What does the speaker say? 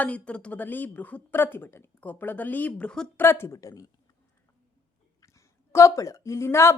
ನೇತೃತ್ವದಲ್ಲಿ ಬೃಹತ್ ಪ್ರತಿಭಟನೆ. ಕೊಪ್ಪಳದಲ್ಲಿ ಬೃಹತ್ ಪ್ರತಿಭಟನೆ. ಕೊಪ್ಪಳ ಇಲ್ಲಿನ.